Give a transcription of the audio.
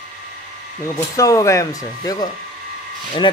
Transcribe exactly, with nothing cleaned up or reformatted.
देखो गुस्सा हो गए हमसे। देखो इन्हें।